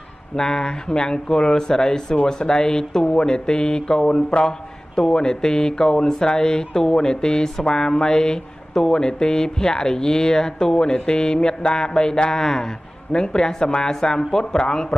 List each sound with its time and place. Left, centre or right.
0.4 s speech: centre